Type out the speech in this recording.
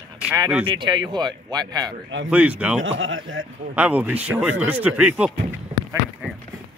I don't need to tell you what. White powder. Please don't. I will be showing this to people. Hang on, hang on.